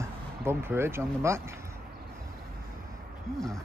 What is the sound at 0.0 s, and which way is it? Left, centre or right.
Speech, centre.